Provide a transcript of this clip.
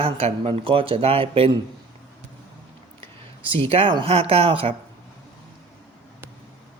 างกันมันก็จะได้เป็น 4959 ครับ